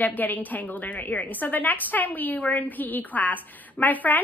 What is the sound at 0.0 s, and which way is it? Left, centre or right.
A woman's voice, left.